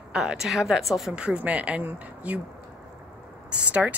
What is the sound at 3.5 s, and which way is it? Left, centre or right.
Speech, centre.